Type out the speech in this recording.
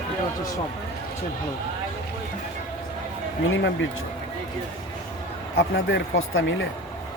এটা হচ্ছে সবচেয়ে ভালো মিনিমাম বীর্য। আপনাদের ফস্তা মিলে?